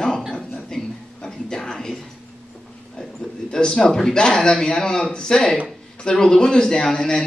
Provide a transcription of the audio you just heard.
No, nothing died. It does smell pretty bad. I mean, I don't know what to say. So they rolled the windows down, and then.